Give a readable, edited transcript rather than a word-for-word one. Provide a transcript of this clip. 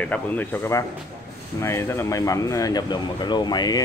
Để đáp ứng được cho các bác. Hôm nay rất là may mắn nhập được một cái lô máy.